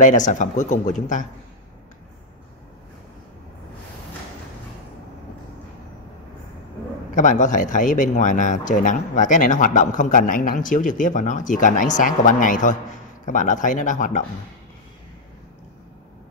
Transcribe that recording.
Đây là sản phẩm cuối cùng của chúng ta. Các bạn có thể thấy bên ngoài là trời nắng, và cái này nó hoạt động không cần ánh nắng chiếu trực tiếp vào nó, chỉ cần ánh sáng của ban ngày thôi. Các bạn đã thấy nó đã hoạt động.